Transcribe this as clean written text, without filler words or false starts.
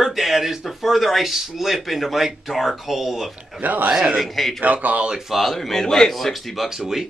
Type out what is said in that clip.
Dad is, the further I slip into my dark hole of No, I had an hatred. Alcoholic father. He made about $60 a week.